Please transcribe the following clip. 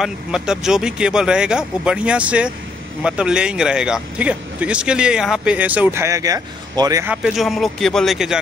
मतलब जो भी केबल रहेगा वो बढ़िया से मतलब लेइंग रहेगा, ठीक है। तो इसके लिए यहाँ पे ऐसे उठाया गया। और यहाँ पे जो हम लोग केबल लेके जाने।